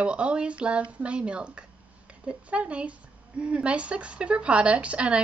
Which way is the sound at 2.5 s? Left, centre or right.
Right.